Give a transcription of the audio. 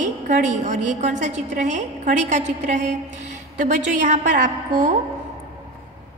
घड़ी। और ये कौन सा चित्र है? घड़ी का चित्र है। तो बच्चों यहाँ पर आपको।